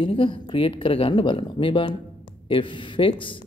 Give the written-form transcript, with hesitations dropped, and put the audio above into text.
එක ක්‍රියේට් කරගන්න බලනවා. මේ බලන්න, fx.